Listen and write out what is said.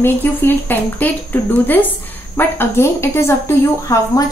Make you feel tempted to do this, but again it is up to you how much.